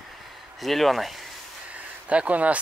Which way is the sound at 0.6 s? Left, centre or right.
Centre.